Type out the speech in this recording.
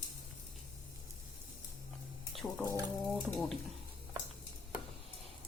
ചൂടോടുകൂടി.